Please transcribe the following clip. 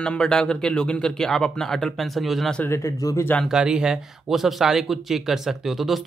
Number डाल करके login करके आप अपना अटल पेंशन योजना से रिलेटेड जो भी जानकारी है वो सब सारे कुछ चेक कर सकते हो। तो दोस्तों।